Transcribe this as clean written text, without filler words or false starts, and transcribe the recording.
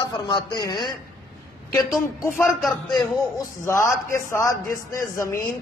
फरमाते हैं कि तुम कुफर करते हो उस जात के साथ जिसने जमीन।